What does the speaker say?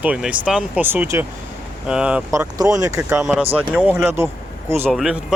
Пристойний стан, по суті. Парктроніки, камера заднього огляду, кузов ліфтбек.